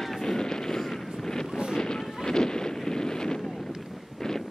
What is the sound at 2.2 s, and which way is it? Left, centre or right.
Wind noise, centre.